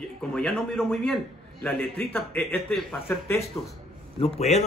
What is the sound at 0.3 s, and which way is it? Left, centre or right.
A man's voice, centre.